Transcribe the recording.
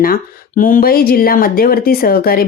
मुंबई जिल्हा मध्यवर्ती सहकारी.